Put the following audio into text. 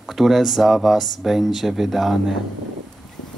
które za was będzie wydane.